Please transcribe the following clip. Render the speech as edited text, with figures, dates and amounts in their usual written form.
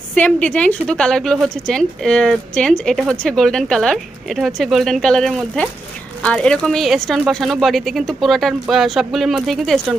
Same design, শুধু কালারগুলো হচ্ছে চেঞ্জ। এটা হচ্ছে গোল্ডেন কালার, এটা হচ্ছে গোল্ডেন কালারের মধ্যে। আর এরকমই স্টোন বসানো বডিতে কিন্তু পুরোটার সবগুলোর মধ্যেই কিন্তু স্টোন।